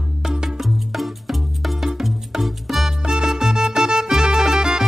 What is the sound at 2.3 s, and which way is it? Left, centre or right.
Music, centre.